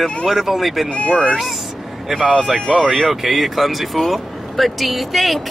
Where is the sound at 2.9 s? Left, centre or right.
Centre.